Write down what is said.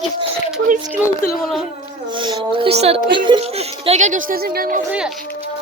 Eski oldu telefona. Arkadaşlar gel gel göstereceğim, gel buraya.